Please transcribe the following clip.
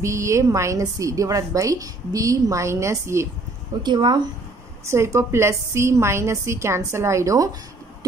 BA minus C divided by B minus A. ஓகேவா? So இப்போ plus C minus C cancel ஆகிடும்.